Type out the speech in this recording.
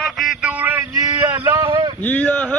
ပြည်သူတွေ ညီရဲ့လားဟဲ့။ ညီရဲ့ဟ